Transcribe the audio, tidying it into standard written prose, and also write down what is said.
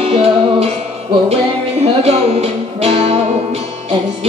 Girls were wearing her golden crown, and it's